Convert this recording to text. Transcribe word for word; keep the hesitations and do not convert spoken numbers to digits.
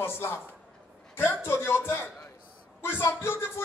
Must laugh. Came to the hotel with some beautiful.